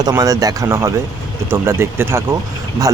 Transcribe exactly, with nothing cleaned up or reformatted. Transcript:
তোমাদের দেখানো হবে, তো তোমরা দেখতে থাকো। ভালো।